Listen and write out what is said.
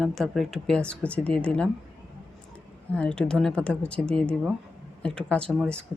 তারপর একটু পেঁয়াজ কুচি দিয়ে দিলাম, আর একটু ধনে পাতা কুচি দিয়ে দিব, একটু কাঁচামরিচ কুচি।